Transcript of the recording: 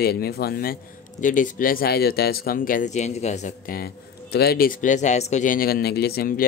Realme phone में जो display size होता है उसको हम कैसे चेंज कर सकते हैं। तो guys display size को चेंज करने के लिए सिंपली।